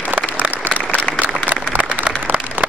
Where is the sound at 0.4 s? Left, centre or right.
Centre.